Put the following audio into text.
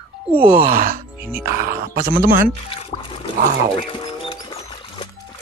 Wah, ini apa teman-teman? Wow.